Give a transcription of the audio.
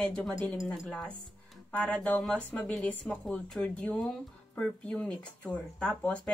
Medyo madilim na glass para daw mas mabilis ma-cultured yung perfume mixture. Tapos,